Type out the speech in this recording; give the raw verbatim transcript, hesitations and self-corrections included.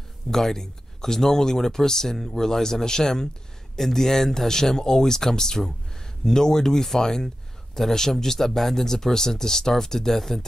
Guiding. Because normally when a person relies on Hashem, in the end Hashem always comes through. Nowhere do we find that Hashem just abandons a person to starve to death and